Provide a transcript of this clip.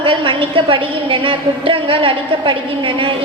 மன்னிக்கப்படுகின்றன, குற்றங்கள் அழிக்கப்படுகின்றன.